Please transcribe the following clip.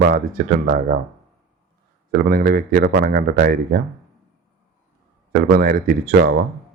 ബാധിച്ചിട്ടുണ്ടാകാം. ചിലപ്പോൾ നിങ്ങൾ ഈ വ്യക്തിയുടെ പണം കണ്ടിട്ടായിരിക്കാം, ചിലപ്പോൾ നേരെ തിരിച്ചു ആവാം.